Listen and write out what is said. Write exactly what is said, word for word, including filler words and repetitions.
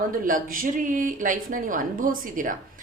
ಒಂದು ಲಕ್ಸುರಿ ಲೈಫ್ನ ನೀವು ಅನುಭವಿಸಿದ್ದೀರಾ.